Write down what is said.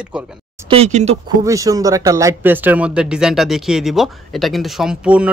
করবেন। কিন্তু খুবই সুন্দর একটা লাইট পেস্টের মধ্যে ডিজাইনটা দেখিয়ে দিব। এটা কিন্তু সম্পূর্ণ।